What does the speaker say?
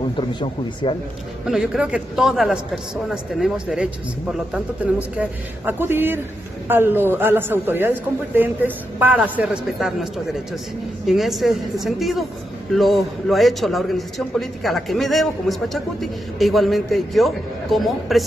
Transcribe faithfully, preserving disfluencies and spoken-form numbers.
Intromisión judicial? Bueno, yo creo que todas las personas tenemos derechos, uh-huh. por lo tanto tenemos que acudir a, lo, a las autoridades competentes para hacer respetar nuestros derechos. Y en ese sentido lo, lo ha hecho la organización política a la que me debo, como es Pachakutik, e igualmente yo como presidente.